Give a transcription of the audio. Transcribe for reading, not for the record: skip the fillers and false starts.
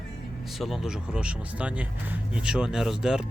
Салон в дуже хорошому стані, нічого не роздерто.